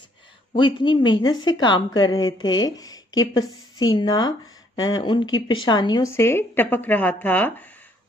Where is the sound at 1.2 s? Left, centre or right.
Left.